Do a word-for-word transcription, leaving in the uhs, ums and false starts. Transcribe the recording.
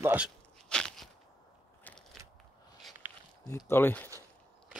Taas. Sitten oli.